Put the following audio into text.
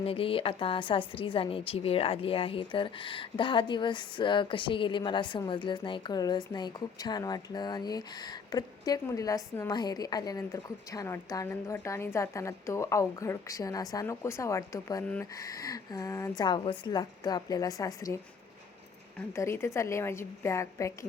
Finally आता सासरी जाण्याची वेळ आली आहे. तर 10 दिवस कसे गेले मला समजलंच नाही, कळलंच नाही. खूप छान वाटलं आणि प्रत्येक मुलीला माहेरी आल्यानंतर खूप छान वाटतं, आनंद वाटतो आणि जाताना तो अवघड क्षण असा नकोसा वाटतो, पण जावंच लागतं आपल्याला सासरी. तर इथे चालली आहे माझी बॅग पॅकिंग.